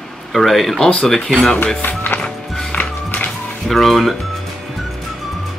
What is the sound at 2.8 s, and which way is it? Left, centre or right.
Music, left.